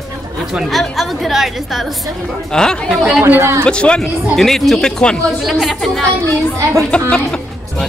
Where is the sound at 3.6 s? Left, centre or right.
Centre.